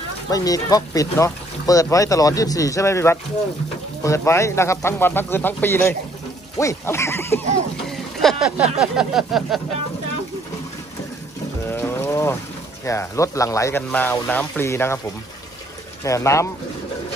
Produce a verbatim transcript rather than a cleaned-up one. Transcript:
ไม่มีก๊อกปิดเนาะเปิดไว้ตลอด ยี่สิบสี่ ใช่ไหมพี่วัด เปิดไว้นะครับทั้งวันทั้งคืนทั้งปีเลย อุ้ย เออเนี่ยรถหลั่งไหลกันมาเอาน้ำฟรีนะครับผม เนี่ยน้ำ